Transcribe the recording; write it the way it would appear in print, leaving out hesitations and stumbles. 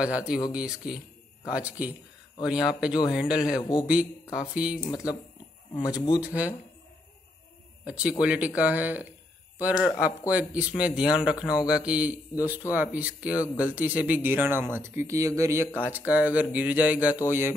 आती होगी इसकी कांच की। और यहाँ पे जो हैंडल है वो भी काफ़ी मतलब मजबूत है, अच्छी क्वालिटी का है। पर आपको एक इसमें ध्यान रखना होगा कि दोस्तों आप इसके गलती से भी गिराना मत, क्योंकि अगर ये कांच का है अगर गिर जाएगा तो ये।